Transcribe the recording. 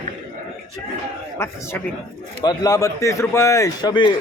बदला 32 रुपये शबी.